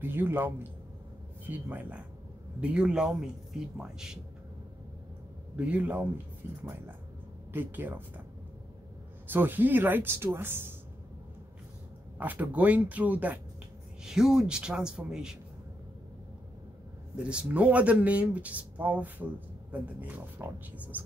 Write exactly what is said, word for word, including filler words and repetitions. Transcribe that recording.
Do you love me? Feed my lamb. Do you love me? Feed my sheep. Do you love me? Feed my lamb. Take care of them. So he writes to us after going through that huge transformation. There is no other name which is powerful than the name of Lord Jesus.